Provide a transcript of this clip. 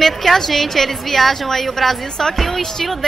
Que a gente, eles viajam aí o Brasil, só que o estilo